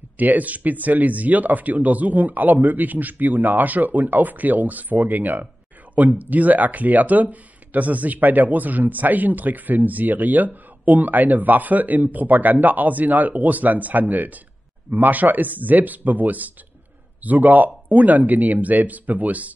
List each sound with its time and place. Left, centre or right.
0.2 s speech: right